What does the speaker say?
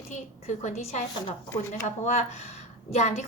ที่คือคนที่ใช่สำหรับคุณนะคะ เพราะว่า ยามที่